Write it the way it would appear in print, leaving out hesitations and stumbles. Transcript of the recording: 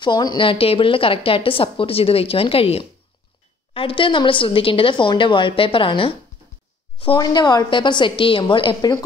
Phone ടേബിളിൽ കറക്റ്റായിട്ട് support ചെയ്ത് വയ്ക്കുവാൻ കഴിയും. അടുത്തത് നമ്മൾ ശ്രദ്ധിക്കേണ്ടത് ഫോണിന്റെ വാൾപേപ്പറാണ്. ഫോണിന്റെ വാൾപേപ്പർ സെറ്റ് ചെയ്യുമ്പോൾ എപ്പോഴും